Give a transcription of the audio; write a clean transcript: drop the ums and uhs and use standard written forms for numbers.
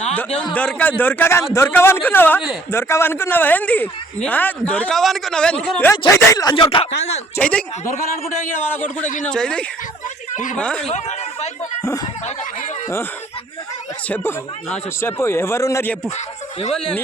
దొరకవనుకున్నావా? దొరకవనుకున్నావా ఏంది? ఆ? దొరకవనుకున్నావా ఏంది? ఏ చైతై లంజోడకా, చైతై. దొరకాలనుకుంటే వాళ్ళ కొట్టుకుంటే గిన్నె. చైతై. ఆ? ఆ? చెప్పు చెప్పు, ఎవరున్నారు చెప్పు. ఎవరు లేరు.